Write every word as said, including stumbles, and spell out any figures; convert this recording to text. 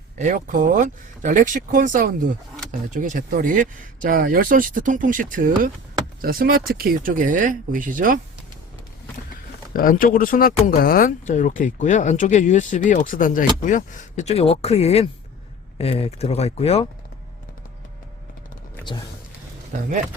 에어컨, 자, 렉시콘 사운드, 자, 이쪽에 재떨이, 자, 열선 시트, 통풍 시트, 자, 스마트 키 이쪽에 보이시죠? 자, 안쪽으로 수납 공간, 자, 이렇게 있고요. 안쪽에 유에스비 aux 단자 있고요. 이쪽에 walk-in, 예, 들어가 있고요. 자, 그 다음에.